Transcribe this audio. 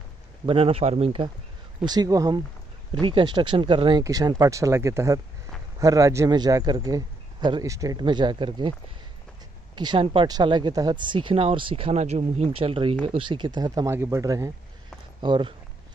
बनाना farming का, उसी को हम रिकंस्ट्रक्शन कर रहे हैं किसान पाठशाला के तहत। हर राज्य में जा कर के, हर स्टेट में जा कर के किसान पाठशाला के तहत सीखना और सिखाना जो मुहिम चल रही है, उसी के तहत हम आगे बढ़ रहे हैं। और।